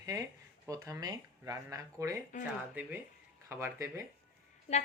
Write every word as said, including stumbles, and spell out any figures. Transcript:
প্রথমে রান্না করে চা দেবে, খাবার দেবে। না।